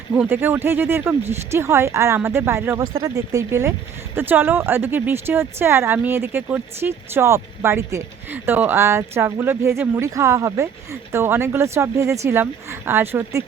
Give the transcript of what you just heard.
ঘুম থেকে উঠেই যদি এরকম বৃষ্টি হয়, আর আমাদের বাইরের অবস্থাটা দেখতেই পেলে। তো চলো, এদিকে বৃষ্টি হচ্ছে আর আমি এদিকে করছি চপ বাড়িতে। তো চপগুলো ভেজে মুড়ি খাওয়া হবে। তো অনেকগুলো চপ ভেজেছিলাম, আর সত্যি।